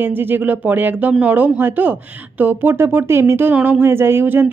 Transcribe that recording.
গেঞ্জি যেগুলো পরে একদম নরম হয়, তো পরতে পরতে এমনিতেও নরম হয়ে যায়, ইউজ অ্যান্ড।